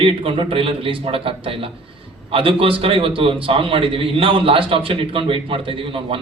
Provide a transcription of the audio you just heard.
ಇಟ್ಕೊಂಡು trailer release ಮಾಡೋಕ್ಕಾಗ್ತಾ ಇಲ್ಲ. ಅದಕ್ಕೋಸ್ಕರ ಇವತ್ತು ಒಂದು ಸಾಂಗ್ ಮಾಡಿದೀವಿ. ಇನ್ನೂ ಒಂದು ಲಾಸ್ಟ್ ಆಪ್ಷನ್ ಇಟ್ಕೊಂಡು ವೆಯ್ಟ್ ಮಾಡ್ತಾ ಇದೀವಿ. ನಾನು ಒನ್.